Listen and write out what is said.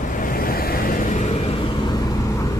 (no speech)